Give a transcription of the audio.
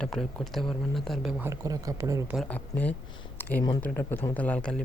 প্রয়োগ করতে পারবেন না। তার ব্যবহার করা কাপড়ের উপর আপনি এই মন্ত্রটা প্রথমত লাল কালি।